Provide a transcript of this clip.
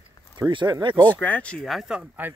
3-cent nickel. Scratchy. I thought